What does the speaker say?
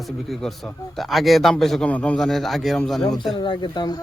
বিক্রি করছো। তা আগে দাম পাইছো কেমন রমজানের আগে? রমজানের মধ্যে? রমজানের আগে দাম।